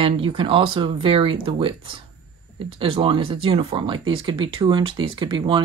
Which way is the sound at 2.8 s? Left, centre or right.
Centre.